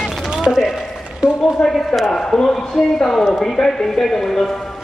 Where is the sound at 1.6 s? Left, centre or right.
Centre.